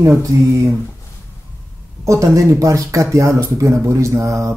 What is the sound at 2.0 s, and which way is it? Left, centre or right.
Speech, right.